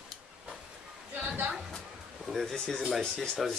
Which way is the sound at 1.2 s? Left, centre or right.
Right.